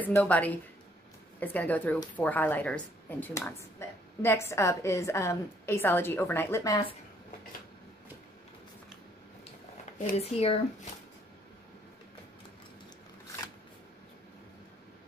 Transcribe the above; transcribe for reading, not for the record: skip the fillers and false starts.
Nobody is going to go through 4 highlighters in 2 months. Next up is Aceology Overnight Lip Mask. It is here.